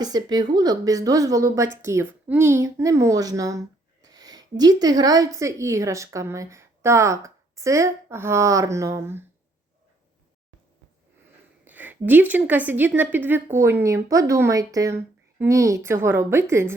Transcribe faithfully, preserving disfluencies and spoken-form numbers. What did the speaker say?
Пігулок без дозволу батьків? Ні, не можна. Діти граються іграшками. Так, це гарно. Дівчинка сидить на підвіконні. Подумайте. Ні, цього робити.